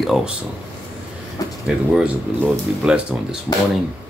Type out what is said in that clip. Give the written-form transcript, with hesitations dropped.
Also. May the words of the Lord be blessed on this morning.